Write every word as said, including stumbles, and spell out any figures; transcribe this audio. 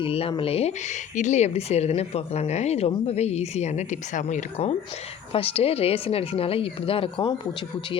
இல்லாமலே இட்லி எப்படி செய்கிறதுன்னு பார்க்கலாங்க. இது ரொம்பவே ஈஸியான டிப்ஸாகவும் இருக்கும். ஃபஸ்ட்டு ரேஷன் அரிசினால இப்படி தான் இருக்கும், பூச்சி பூச்சி.